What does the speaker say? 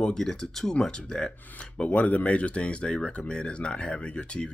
Won't get into too much of that, but one of the major things they recommend is not having your TV